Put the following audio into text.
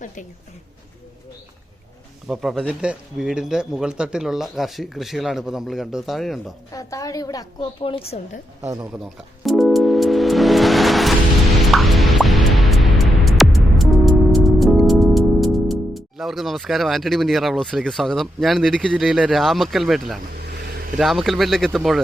അപ്പോൾ പ്രപഞ്ചിന്റെ വീടിന്റെ മുകൾ തട്ടിലുള്ള കൃഷികളാണ് ഇപ്പോൾ നമ്മൾ കണ്ടത്. താഴെയുണ്ടോ? താഴെ ഇവിടെ അക്വാപോണിക്സ് ഉണ്ട്. അത് നമുക്ക് നോക്കാം. എല്ലാവർക്കും നമസ്കാരം. ആന്റണി മുനിയറ വ്ളോഗ്സിലേക്ക് സ്വാഗതം. ഞാൻ ഇടുക്കി ജില്ലയിലെ രാമക്കൽമേട്ടിലാണ്. രാമക്കൽമേട്ടിലേക്ക് എത്തുമ്പോൾ